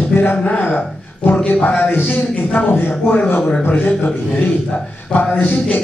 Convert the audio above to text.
Esperar nada, porque para decir que estamos de acuerdo con el proyecto kirchnerista, para decir que